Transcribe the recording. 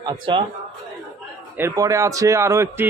আচ্ছা, এরপরে আছে আরো একটি।